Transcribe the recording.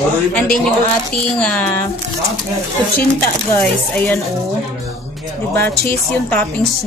And then yung ating kutsinta, guys. Ayan, oh. Diba? Cheese yung toppings.